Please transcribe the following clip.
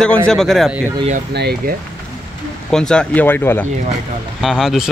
कौन से बकरे हैं आपके? ये अपना एक है. कौन सा? ये व्हाइट वाला? ये व्हाइट वाला. हाँ, दूसरा.